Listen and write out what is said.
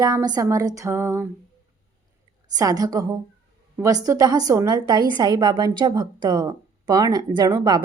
राम समर्थ. साधक हो, वस्तुतः सोनलताई साईबाबांच्या भक्त, पण जणू बाबा.